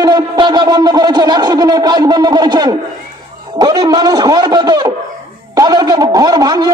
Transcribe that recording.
টাকা বন্ধ করেছেন, 100 দিনের কাজ বন্ধ করেছেন। গরিব মানুষ ঘর পেত, তাদেরকে ঘর ভাঙিয়ে।